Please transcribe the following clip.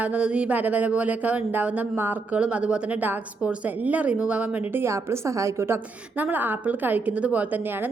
ഈ വര വര പോലെയൊക്കെ ഉണ്ടാവുന്ന മാർക്കുകളും അതുപോലെ തന്നെ ഡാർക്ക് സ്പോട്ട്സും എല്ലാം റിമൂവ് ആവാൻ വേണ്ടിയിട്ട് ഈ ആപ്പിൾ സഹായിക്കും കേട്ടോ. നമ്മൾ ആപ്പിൾ കഴിക്കുന്നത് പോലെ തന്നെയാണ്.